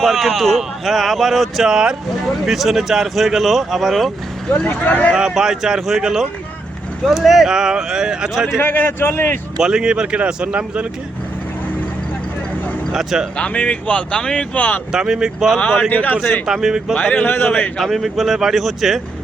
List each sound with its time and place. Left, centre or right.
0.0 s speech: centre
1.7 s speech: centre
2.2 s speech: centre
4.6 s speech: left
5.1 s speech: centre
8.6 s a man's voice: left
9.6 s speech: centre
12.9 s speech: centre
13.3 s speech: left
14.9 s speech: centre
15.9 s speech: left
16.5 s speech: centre
16.9 s speech: left
17.7 s speech: centre